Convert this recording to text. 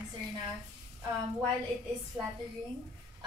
Answer na while it is flattering,